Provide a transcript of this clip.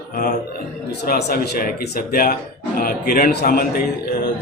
दुसरा असा विषय आहे की सध्या किरण सामंतही.